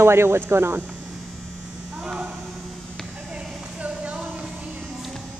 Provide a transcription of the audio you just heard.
No idea what's going on. Okay, so y'all understand.